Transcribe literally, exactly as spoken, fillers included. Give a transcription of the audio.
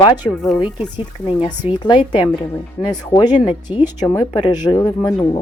Бачив великі зіткнення світла і темряви, не схожі на ті, що ми пережили в минулому.